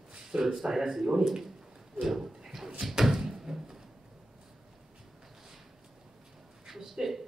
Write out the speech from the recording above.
それを伝えやすいように上を持って、そして。